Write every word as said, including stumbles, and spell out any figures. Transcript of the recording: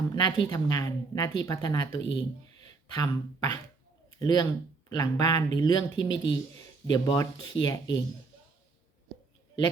หน้าที่ทำงานหน้าที่พัฒนาตัวเอง ทำปะ เรื่องหลังบ้านหรือเรื่องที่ไม่ดี เดี๋ยวบอสเคลียร์เอง และ